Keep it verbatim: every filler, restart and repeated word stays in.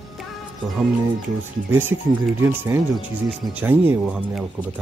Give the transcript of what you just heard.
तो हमने जो उसकी बेसिक इंग्रेडिएंट्स हैं, जो चीज़ें इसमें चाहिए, वो हमने आपको बता।